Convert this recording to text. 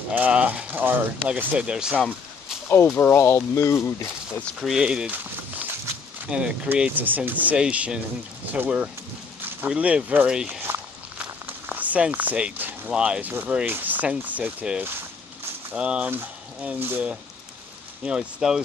Or, like I said, there's some overall mood that's created, and it creates a sensation. And so we live very sensate lives. We're very sensitive. You know, it's those